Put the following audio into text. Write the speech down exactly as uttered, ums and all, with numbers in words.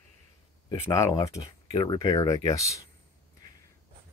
If not, I'll have to get it repaired, I guess.